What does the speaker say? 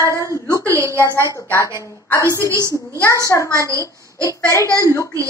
अगर लुक ले लिया जाए तो क्या कहने। अब इसी बीच निया शर्मा ने एक fairy tale look लिया।